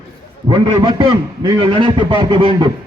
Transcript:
ஒன்றை மட்டும் நீங்கள் நினைத்து பார்க்க வேண்டும்.